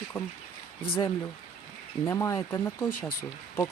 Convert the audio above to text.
В землю. Не маєте на той часу.